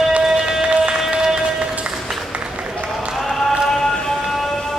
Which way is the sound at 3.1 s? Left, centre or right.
Centre.